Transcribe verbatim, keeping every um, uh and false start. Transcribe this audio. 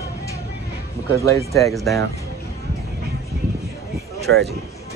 Because laser tag is down. Tragic.